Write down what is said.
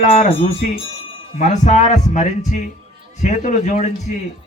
చూసి మనసార స్మరించి చేతులు జోడించి.